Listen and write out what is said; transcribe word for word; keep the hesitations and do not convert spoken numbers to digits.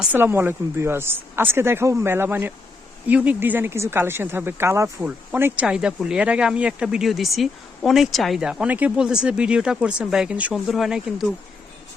আসসালামু আলাইকুম ভিউয়ার্স, আজকে দেখাবো মেলামাইনে ইউনিক ডিজাইনে কিছু কালেকশন থাকবে, কালারফুল, অনেক চাহিদা ফুল। এর আগে আমি একটা ভিডিও দিছি, অনেক চাহিদা। অনেকে বলতেছে ভিডিওটা করছেন ভাই কিন্তু সুন্দর হয় না, কিন্তু।